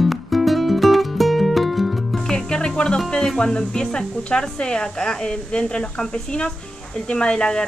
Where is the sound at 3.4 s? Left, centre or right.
Centre.